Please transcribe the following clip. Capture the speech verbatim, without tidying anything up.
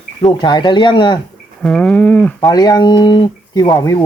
ลูกชายตะเลี้ยงนะ อืม ปลาเลี้ยงที่ว่ามี